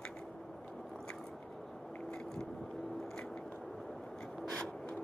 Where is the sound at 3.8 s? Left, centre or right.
Centre.